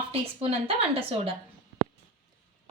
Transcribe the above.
Half tea spoon అంత వంట soda.